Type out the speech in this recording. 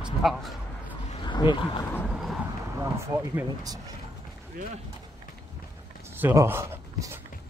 It's about around 40 minutes. Yeah. So.